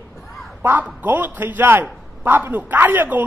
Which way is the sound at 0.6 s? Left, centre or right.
Right.